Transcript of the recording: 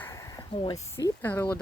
Ось, і природа.